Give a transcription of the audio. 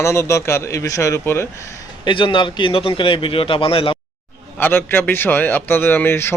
বানানোর দরকার এই বিষয়ের উপরে, এই জন্য আর কি নতুন করে এই ভিডিওটা বানাইলাম। আর একটা বিষয় আপনাদের আমি।